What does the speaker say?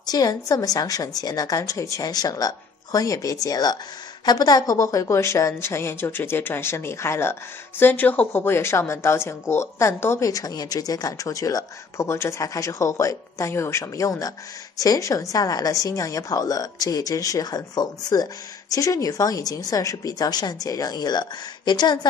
既然这么想省钱，那干脆全省了，婚也别结了。还不待婆婆回过神，陈燕就直接转身离开了。虽然之后婆婆也上门道歉过，但都被陈燕直接赶出去了。婆婆这才开始后悔，但又有什么用呢？钱省下来了，新娘也跑了，这也真是很讽刺。其实女方已经算是比较善解人意了，也站在。